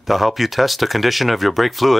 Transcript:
They'll help you test the condition of your brake fluid.